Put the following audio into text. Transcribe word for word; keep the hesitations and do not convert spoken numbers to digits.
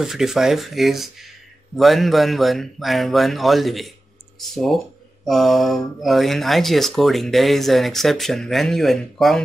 fifty-five is one one one and one all the way. So uh, uh, in I G S coding there is an exception when you encounter.